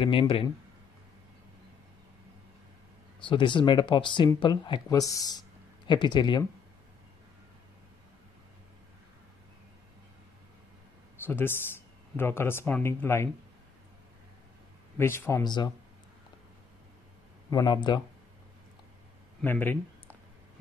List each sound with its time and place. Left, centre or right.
0.0 s speech: centre
3.3 s speech: centre
11.2 s speech: centre
15.0 s speech: centre
17.5 s speech: centre
19.4 s speech: centre